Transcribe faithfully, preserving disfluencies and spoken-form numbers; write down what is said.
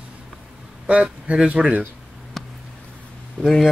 But it is what it is. There you go.